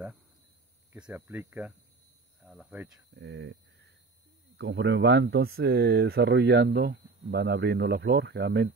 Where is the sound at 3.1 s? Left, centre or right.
Right.